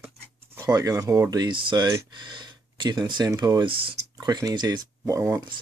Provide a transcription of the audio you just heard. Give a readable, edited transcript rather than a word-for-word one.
quite going to hoard these, so keeping them simple is quick and easy is what I want.